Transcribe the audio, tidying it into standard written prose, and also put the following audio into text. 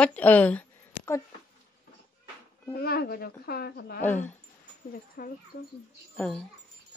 Có.